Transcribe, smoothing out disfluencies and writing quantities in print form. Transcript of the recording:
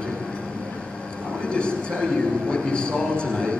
I want to just tell you what you saw tonight.